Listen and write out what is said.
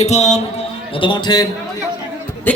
Ripon মধ্যমাঠের।